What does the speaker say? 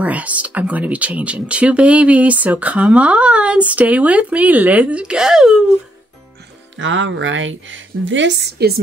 Forest. I'm going to be changing two babies, so come on, stay with me. Let's go. All right, this is